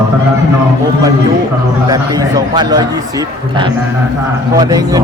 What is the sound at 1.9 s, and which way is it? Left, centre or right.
A man's voice, centre.